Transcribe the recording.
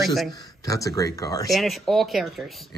That's a great card. Banish all characters.